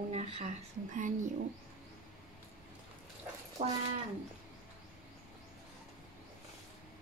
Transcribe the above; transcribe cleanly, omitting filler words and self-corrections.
นะคะ สูง 5 นิ้ว กว้าง